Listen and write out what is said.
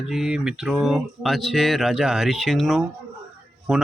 જી મિત્રો, આ છે રાજા હરિસિંહનું.